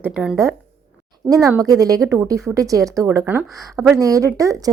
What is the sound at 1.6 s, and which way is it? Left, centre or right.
Speech, right.